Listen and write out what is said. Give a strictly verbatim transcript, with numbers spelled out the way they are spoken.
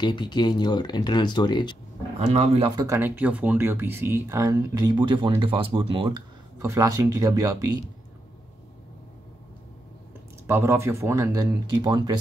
A P K in your internal storage. And now you'll have to connect your phone to your P C and reboot your phone into fastboot mode for flashing T W R P. Power off your phone and then keep on pressing.